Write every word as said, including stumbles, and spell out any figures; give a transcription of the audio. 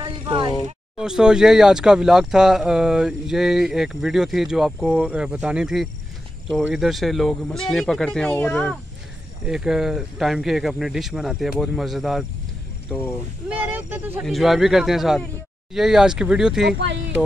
तो दोस्तों, यही आज का व्लॉग था, ये एक वीडियो थी जो आपको बतानी थी। तो इधर से लोग मछलियाँ पकड़ते हैं और एक टाइम की एक अपनी डिश बनाते हैं, बहुत मज़ेदार। तो एंजॉय भी करते हैं साथ। यही आज की वीडियो थी। तो।